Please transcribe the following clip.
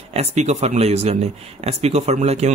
SP को formula use गर्ने। SP को फर्मुला के?